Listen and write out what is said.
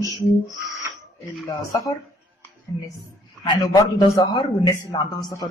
نشوف السفر، الناس، مع انه برضو ده ظهر، والناس اللي عندها سفر.